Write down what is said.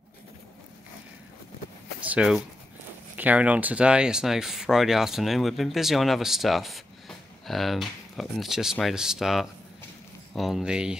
So carrying on today, it's now Friday afternoon. We've been busy on other stuff, but we've just made a start on the